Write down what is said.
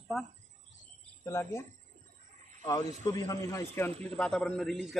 चला गया और इसको भी हम यहाँ इसके अनुकूलित वातावरण में रिलीज।